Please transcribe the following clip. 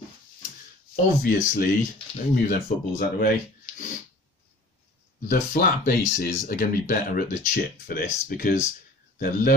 Obviously, let me move them footballs out of the way. The flat bases are going to be better at the chip for this because they're low.